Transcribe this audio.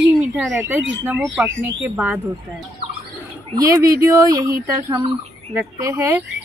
ही मीठा रहता है जितना वो पकने के बाद होता है। ये वीडियो यहीं तक हम रखते हैं।